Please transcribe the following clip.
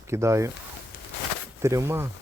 Кидаю трьома.